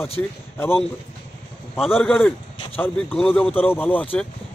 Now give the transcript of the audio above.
আছি এবং বাধারঘাটের সার্বিক গণদেবতারাও ভালো আছে।